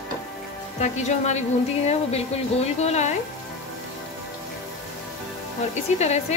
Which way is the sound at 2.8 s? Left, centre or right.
Left.